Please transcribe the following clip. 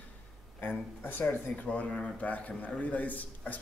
And I started to think about it and I went back and I realised I